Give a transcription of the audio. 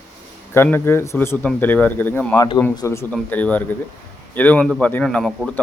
கண்ணுக்கு சுழி சுத்தம் தெளிவாக இருக்குதுங்க. மாட்டுக்கும் சுழி சுத்தம் தெளிவாக இருக்குது. இது வந்து பார்த்திங்கன்னா நம்ம கொடுத்த.